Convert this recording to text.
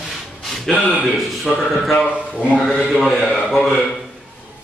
Ye ne le ɖe susu kakaka wò mɔ kakaka ke va yia, akpɔ be.